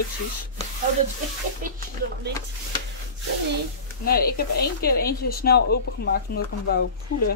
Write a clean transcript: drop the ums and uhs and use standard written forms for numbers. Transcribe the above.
Precies. Oh, dat weet je nog niet. Sorry. Nee, ik heb één keer eentje snel opengemaakt omdat ik hem wou voelen.